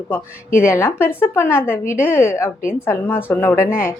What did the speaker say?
இருக்கும், இதெல்லாம் பெருசு பண்ணாத விடு அப்படின்னு சல்மா சொன்ன உடனே.